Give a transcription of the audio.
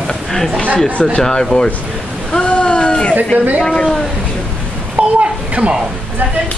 She has such a high voice. Hi. Take that man. Oh, what? Come on. Is that good?